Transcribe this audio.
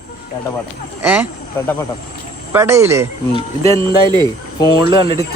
പെടയില്ലേ? ഇതെന്തായാലേ ഫോണിൽ കണ്ടിട്ട്.